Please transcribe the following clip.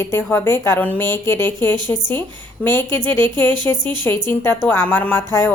যেতে হবে, কারণ মেয়েকে রেখে এসেছি। মেয়েকে যে রেখে এসেছি সেই চিন্তা তো আমার মাথায়।